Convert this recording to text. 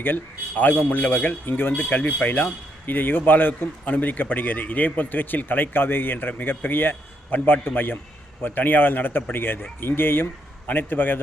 ஆர்வம் உள்ளவர்கள் இங்கு வந்து கல்வி பயிலாம். இது இருபாலருக்கும் அனுமதிக்கப்படுகிறது. இதேபோல் திருச்சியில் கலைக்காவேரி என்ற மிகப்பெரிய பண்பாட்டு மையம் ஒரு தனியாரால் நடத்தப்படுகிறது. இங்கேயும் அனைத்து வகை.